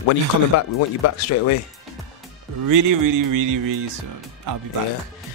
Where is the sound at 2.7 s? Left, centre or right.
Right.